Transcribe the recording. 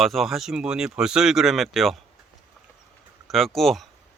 와서 하신 분이 벌써 1g 했대요. 그래갖고.